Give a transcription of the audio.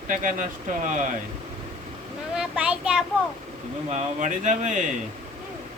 টাকা নষ্ট হয়। মামা বাড়ি যাবো। তুমি মামা বাড়ি যাবে?